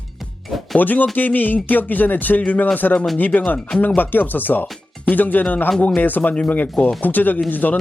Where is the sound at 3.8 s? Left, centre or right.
Left.